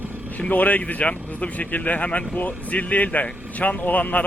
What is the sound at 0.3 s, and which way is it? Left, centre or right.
A man's voice, left.